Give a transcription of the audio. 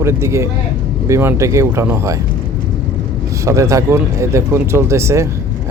উপরের দিকে বিমানটাকে উঠানো হয়। সাথে থাকুন, এ দেখুন চলতেছে।